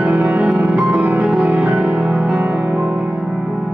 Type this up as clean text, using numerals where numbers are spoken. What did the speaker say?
(no speech)